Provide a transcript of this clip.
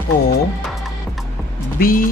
O B.